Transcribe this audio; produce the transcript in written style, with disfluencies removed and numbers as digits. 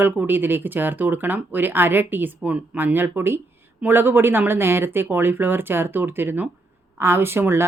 കൂടി ഇതിലേക്ക് ചേർത്ത് കൊടുക്കണം. ഒരു അര ടീസ്പൂൺ മഞ്ഞൾപ്പൊടി, മുളക് പൊടി നമ്മൾ നേരത്തെ കോളിഫ്ലവർ ചേർത്ത് കൊടുത്തിരുന്നു. ആവശ്യമുള്ള